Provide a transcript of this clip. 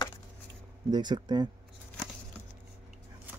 देख सकते हैं।